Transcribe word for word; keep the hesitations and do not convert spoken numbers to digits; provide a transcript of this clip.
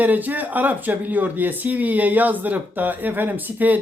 Derece Arapça biliyor diye C V'ye yazdırıp da efendim siteye.